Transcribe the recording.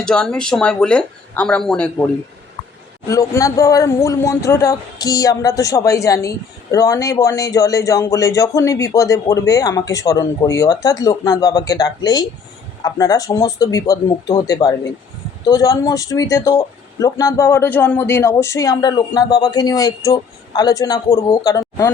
জন্মের সময় বলে আমরা মনে করি। লোকনাথ বাবার মূল মন্ত্রটা কি আমরা তো সবাই জানি, রণে বনে জলে জঙ্গলে যখনই বিপদে পড়বে আমাকে স্মরণ করিও। অর্থাৎ লোকনাথ বাবাকে ডাকলেই আপনারা সমস্ত বিপদ মুক্ত হতে পারবেন। তো জন্মাষ্টমীতে তো লোকনাথ বাবারও জন্মদিন, অবশ্যই আমরা লোকনাথ বাবাকে নিয়েও একটু আলোচনা করব, কারণ।